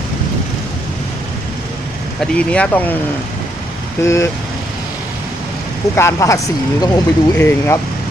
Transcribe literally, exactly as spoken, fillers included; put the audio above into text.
คดีนี้ต้อง คือ ผู้การภาคสี่ต้องลงไปดูเองครับ